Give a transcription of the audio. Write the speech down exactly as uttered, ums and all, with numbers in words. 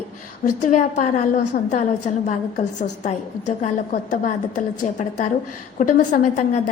వృత్తి వ్యాపారాల్లో సొంత ఆలోచనలు బాగా కలిసి వస్తాయి. ఉద్యోగాల్లో కొత్త బాధ్యతలు చేపడతారు. కుటుంబ సమేతంగా.